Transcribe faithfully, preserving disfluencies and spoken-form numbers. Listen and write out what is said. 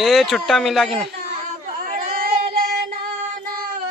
ए छुट्टा मिला कि नहीं?